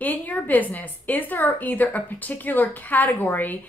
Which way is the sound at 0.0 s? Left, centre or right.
Left.